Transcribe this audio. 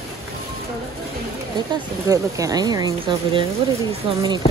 They got some good looking onion rings over there. What are these little mini